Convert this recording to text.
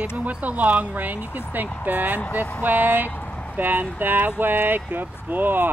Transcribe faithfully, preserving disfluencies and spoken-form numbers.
Even with the long rein, you can think bend this way, bend that way. Good boy.